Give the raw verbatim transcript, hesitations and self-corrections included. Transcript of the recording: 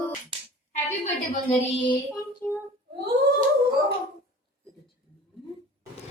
Happy birthday Bangari.